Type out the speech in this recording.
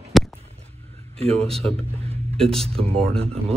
Yo, what's up? It's the morning. I'm a